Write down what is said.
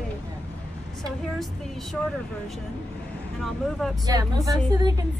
So here's the shorter version, and I'll move up so you can see. So they can